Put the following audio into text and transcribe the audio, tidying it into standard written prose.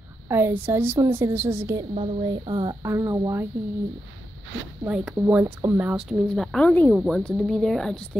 Alright, so I just want to say this was a get, by the way. I don't know why he, like, wants a mouse to be in his back. I don't think he wants it to be there. I just think.